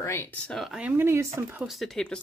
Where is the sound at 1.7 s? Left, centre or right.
Centre.